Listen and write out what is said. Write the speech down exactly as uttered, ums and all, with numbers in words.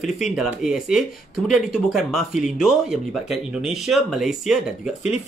Filipina dalam A S A. Kemudian ditubuhkan Maphilindo yang melibatkan Indonesia, Malaysia dan juga Filipina.